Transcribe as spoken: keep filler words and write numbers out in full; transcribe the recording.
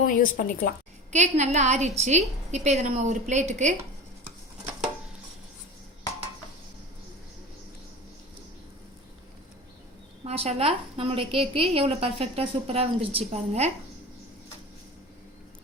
Use பண்ணிக்கலாம். Cake நல்லா ஆறிடுச்சு. இப்போ இதை நம்ம ஒரு பிளேட்டுக்கு மாஷாலா நம்மளுடைய கேக்கு எவ்வளோ பர்ஃபெக்டாக சூப்பராக வந்துருச்சு பாருங்கள்.